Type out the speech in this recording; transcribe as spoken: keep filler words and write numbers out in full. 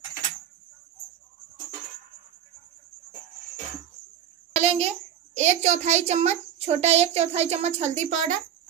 डालेंगे एक चौथाई चम्मच, छोटा एक चौथाई चम्मच हल्दी पाउडर।